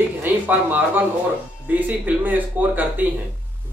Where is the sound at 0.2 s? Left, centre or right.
Right.